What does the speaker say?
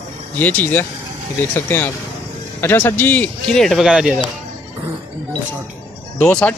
ये चीज़ है, ये देख सकते हैं आप। अच्छा सर जी, की रेट वगैरह दिया था? 260। 260।